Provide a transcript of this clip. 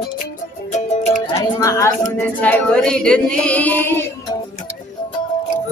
እንታይ መዓቱን እንታይ ወሪድኒ።